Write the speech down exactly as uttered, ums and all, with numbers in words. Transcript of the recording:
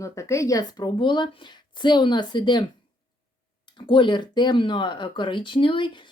Таке я спробувала. Це у нас іде колір темно-коричневий.